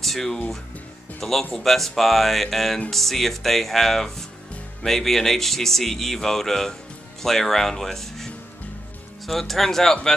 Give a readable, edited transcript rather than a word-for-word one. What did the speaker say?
To the local Best Buy and see if they have maybe an HTC Evo to play around with. So it turns out Best